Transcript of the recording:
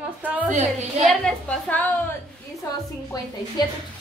Todos el viernes pasado hizo 57.